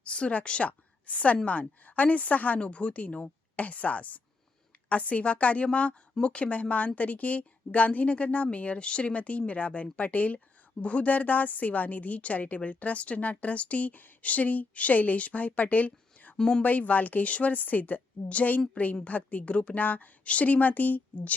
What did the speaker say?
સુરક્ષા, સન્માન અને સહાનુભૂતિનો અહેસાસ. આ સેવા કાર્યમાં મુખ્ય મહેમાન તરીકે ગાંધીનગરના મેયર શ્રીમતી મીરાબેન પટેલ, ભૂદરદાસ સેવાનિધિ ચેરિટેબલ ટ્રસ્ટના ટ્રસ્ટી શ્રી શૈલેષભાઈ પટેલ, મુંબઈ વાલકેશ્વર સ્થિત જૈન પ્રેમ ભક્તિ ગ્રુપના શ્રીમતી.